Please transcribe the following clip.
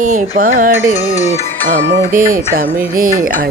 பாடு அமுதே தமிழே.